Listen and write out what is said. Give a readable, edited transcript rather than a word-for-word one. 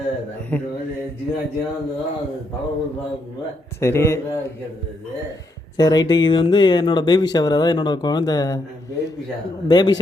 சரி சரி ரைட்டு. இது வந்து என்னோடய பேபி ஷவர், அதாவது என்னோடய குழந்தை பேபி.